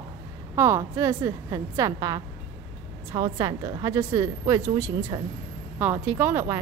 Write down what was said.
哦，真的是很赞吧，超赞的。它就是喂猪行程，哦，提供了晚。